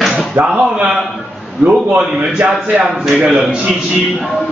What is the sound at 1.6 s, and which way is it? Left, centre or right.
Speech, right.